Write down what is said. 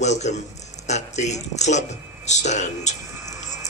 Welcome at the club stand.